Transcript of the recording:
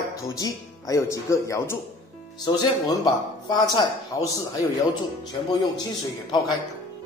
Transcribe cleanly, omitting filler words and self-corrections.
土鸡，还有几个瑶柱。首先，我们把发菜、蚝豉还有瑶柱全部用清水给泡开。